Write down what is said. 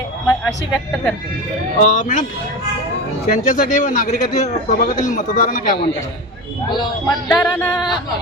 अशी व्यक्त करते. मॅडम, त्यांच्यासाठी व नागरिकातील प्रभागातील मतदारांना काय आव्हान करा? मतदारांना.